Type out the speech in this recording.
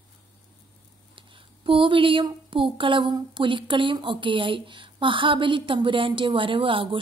പൂവിളിയും പൂക്കളവും പുലിക്കളിയും ഒക്കെയായി മഹാബലി തമ്പുരാന്റെ വരവ്.